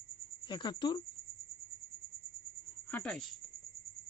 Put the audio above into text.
71 28।